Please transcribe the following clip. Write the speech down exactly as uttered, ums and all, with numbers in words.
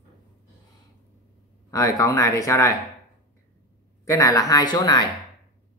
Rồi còn này thì sao đây? Cái này là hai số này.